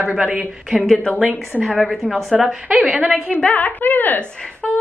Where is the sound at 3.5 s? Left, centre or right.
Left.